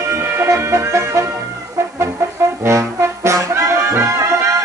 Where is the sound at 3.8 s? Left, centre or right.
Right.